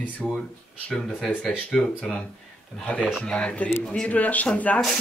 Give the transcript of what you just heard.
Nicht so schlimm, dass er jetzt gleich stirbt, sondern dann hat er ja schon lange gelebt. Wie du das schon sagst.